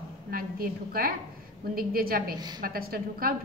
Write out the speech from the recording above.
নাক দিয়ে ঢুকায় কোন দিক দিয়ে যাবে বাতাসটা ঢুকাও।